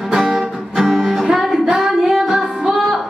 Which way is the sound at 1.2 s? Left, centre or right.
Centre.